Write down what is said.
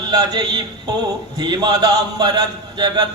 ജയിപ്പു ധീമതാം വര ജഗത്.